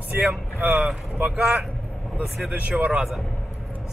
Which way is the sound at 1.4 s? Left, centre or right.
Centre.